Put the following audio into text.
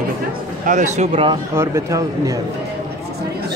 هذا supraorbital nerve.